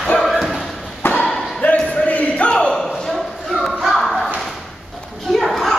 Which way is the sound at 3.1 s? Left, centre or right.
Centre.